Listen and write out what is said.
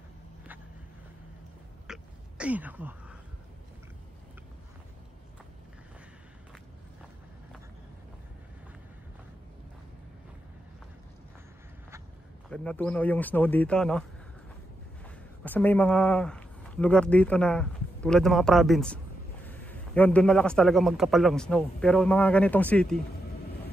Ay, nako. Natunaw yung snow dito, no? Kasi may mga lugar dito na tulad ng mga province. Yun, doon malakas talaga magkapal ang snow. Pero mga ganitong city,